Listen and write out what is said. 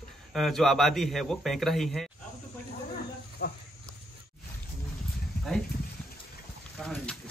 जो आबादी है वो पैंकरा ही है।